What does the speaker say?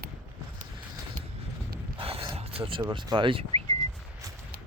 Co trzeba spalić?